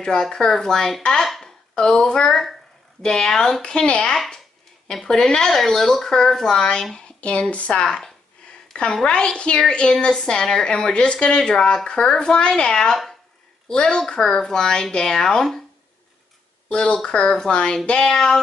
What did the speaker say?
Draw a curved line up, over, down, connect, and put another little curved line inside. Come right here in the center, and we're just going to draw a curved line out, little curved line down, little curved line down.